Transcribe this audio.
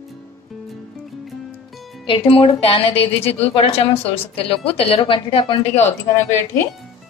ଏଠି ମୁଁ ଗୋଟେ ପ୍ୟାନରେ ଦେଇଦେଇଛି 2 ବଡ଼ ଚାମଚ ସୋରିଷ ତେଲକୁ। ତେଲର କ୍ୱାଣ୍ଟିଟି ଆପଣ ଟିକେ ଅଧିକ ନେବେ ଏଠି।